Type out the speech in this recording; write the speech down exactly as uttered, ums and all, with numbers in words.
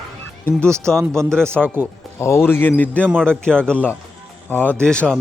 ಹಿಂದೂಸ್ತಾನ್ ಬಂದರೆ ಸಾಕು, ಅವರಿಗೆ ನಿದ್ದೆ ಮಾಡೋಕ್ಕೆ ಆಗಲ್ಲ ಆ ದೇಶ.